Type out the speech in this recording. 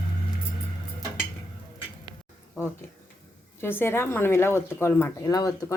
Okay, చూసారా, మనం ఇలా ఒత్తుకోవాలన్నమాట. ఇలా ఒత్తుకొని.